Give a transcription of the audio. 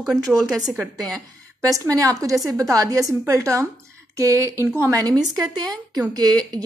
Control कैसे करते हैं। पेस्ट मैंने आपको जैसे बता दिया सिंपल टर्म कि इनको हम एनिमीज कहते हैं क्योंकि।